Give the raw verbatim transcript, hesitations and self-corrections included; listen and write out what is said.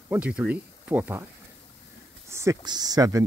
One, two, three, four, five, six, seven.